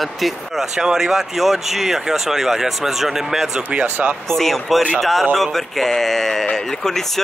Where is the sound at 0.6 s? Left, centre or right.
Centre.